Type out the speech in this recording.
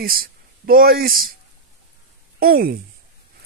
2, 1.